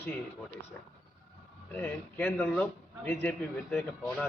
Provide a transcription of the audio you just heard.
ఓటేశారు. అంటే కేంద్రంలో బీజేపీ వ్యతిరేక పవనాలు.